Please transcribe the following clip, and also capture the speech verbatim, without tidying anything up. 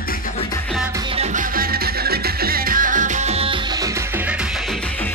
टाकला.